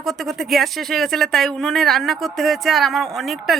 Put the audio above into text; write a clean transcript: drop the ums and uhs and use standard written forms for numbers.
করতে করতে গ্যাস শেষ হয়ে গেছিলো, তাই উনুনে রান্না করতে হয়েছে। আর আমার অনেকটা।